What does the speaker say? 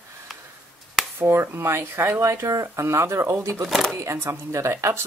For my highlighter, another oldie but goodie and something that I absolutely